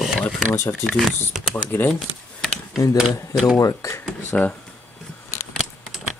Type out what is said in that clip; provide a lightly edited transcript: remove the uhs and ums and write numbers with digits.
All I pretty much have to do is just plug it in, and it'll work. So.